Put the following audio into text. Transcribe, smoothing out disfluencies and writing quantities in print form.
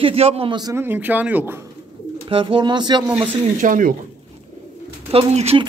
Hareket yapmamasının imkanı yok. Performans yapmamasının imkanı yok. Tabi uçurt.